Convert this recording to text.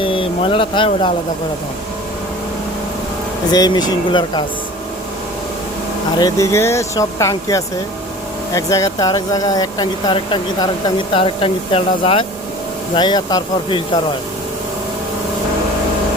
ময়লাটা থাকে ওটা আলাদা করে দেওয়া। এই যে এই মেশিনগুলোর কাজ। আর এদিকে সব টাঙ্কি আছে, এক জায়গাতে আরেক জায়গায়, এক টাঙ্কিতে আরেক টাঙ্কিতে আরেক টাঙ্কিতে আরেক টাঙ্কি তেলটা যায়, যাইয়া তারপর ফিল্টার হয়।